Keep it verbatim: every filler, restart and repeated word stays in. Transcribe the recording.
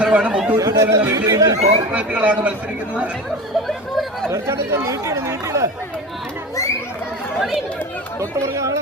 മത്സരമാണ്. മുത്തൂറ്റ് പോലുള്ള വലിയ വലിയ കോർപ്പറേറ്റുകളാണ് മത്സരിക്കുന്നത്. നീട്ടിയിട്, നീട്ടിയിട്. തൊട്ട് പുറകെ.